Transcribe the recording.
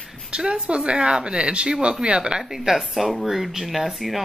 Janesse wasn't having it, and she woke me up, and I think that's so rude, Janesse. You don't